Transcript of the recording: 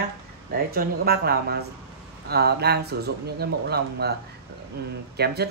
Đấy, cho những các bác nào mà đang sử dụng những cái mẫu lòng mà kém chất.